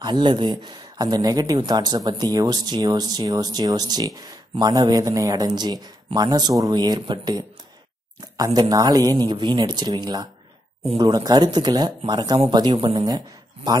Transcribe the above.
அல்லது அந்த நெகட்டிவ் தாட்ஸை பற்றி யோசித்து யோசித்து யோசித்து யோசித்து மனவேதனை அடைஞ்சு மனசோர்வு ஏற்பட்டு அந்த நாளையே நீங்கள் வீணடிச்சிருவீங்களா? உங்களோட கருத்துக்களை மறக்காமல் பதிவு பண்ணுங்கள். பல.